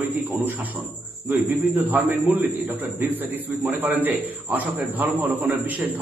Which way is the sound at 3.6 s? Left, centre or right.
Right.